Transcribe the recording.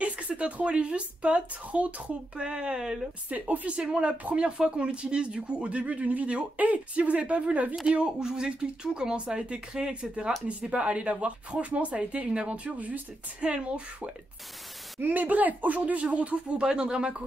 Est-ce que cette intro elle est juste pas trop trop belle? C'est officiellement la première fois qu'on l'utilise du coup au début d'une vidéo. Et si vous n'avez pas vu la vidéo où je vous explique tout comment ça a été créé, etc., n'hésitez pas à aller la voir. Franchement, ça a été une aventure juste tellement chouette. Mais bref, aujourd'hui je vous retrouve pour vous parler d'un drama.